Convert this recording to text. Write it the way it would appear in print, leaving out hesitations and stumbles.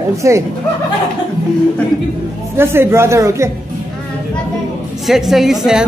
And say, just say brother, okay? Shake, shake his hand.